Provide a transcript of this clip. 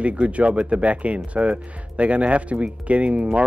Good job at the back end. So they're going to have to be getting